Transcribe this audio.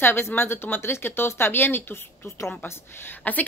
Sabes más de tu matriz, que todo está bien y tus trompas. Así.